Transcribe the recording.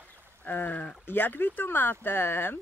Jak vy to máte?